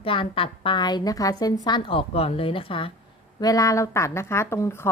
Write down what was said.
การตัดปลายนะคะ เส้นสั้นออกก่อนเลยนะคะ เวลาเราตัดนะคะ ตรงข